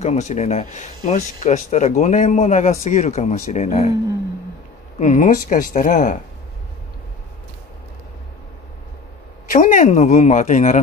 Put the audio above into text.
かもしれない。もしかしたら5年も長すぎるかもしれない。もしかしたら去年の分も当てになら